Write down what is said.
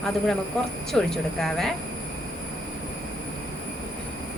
അതും കൂടെ നമുക്ക് കുറച്ച് ഒഴിച്ചു കൊടുക്കാവേ.